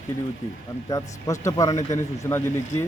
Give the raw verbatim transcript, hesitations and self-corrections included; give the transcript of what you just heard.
केली होती आणि त्यात स्पष्टपणाने त्यांनी सूचना दिली की.